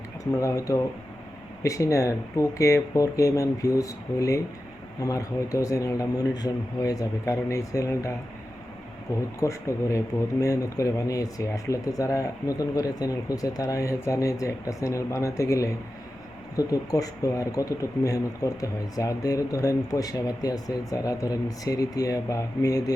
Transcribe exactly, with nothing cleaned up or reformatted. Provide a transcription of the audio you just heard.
আপনারা হয়তো বেশি না, টু কে ফোর কে মান ভিউজ হলেই আমার হয়তো চ্যানেলটা মনিটাইজেশন হয়ে যাবে। কারণ এই চ্যানেলটা বহুত কষ্ট করে, বহুত মেহনত করে বানিয়েছে। আসলে তো যারা নতুন করে চ্যানেল খুলছে তারা জানে যে একটা চ্যানেল বানাতে গেলে কতটুকু কষ্ট আর কতটুকু মেহনত করতে হয়। যাদের ধরেন পয়সা পাতি আছে, যারা ধরেন ছেড়ে দিয়ে বা মেয়ে দিয়ে।